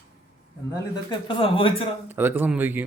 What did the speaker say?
എന്നാൽ ഇതൊക്കെ എപ്പോ സംഭവിച്ചടാ? അതൊക്കെ സംഭവിക്കും.